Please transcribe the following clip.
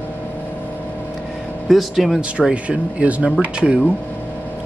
This demonstration is number 2.